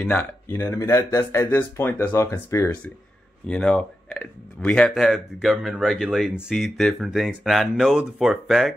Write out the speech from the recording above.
Not. You know what I mean? That's at this point, that's all conspiracy. You know, we have to have the government regulate and see different things. And I know for a fact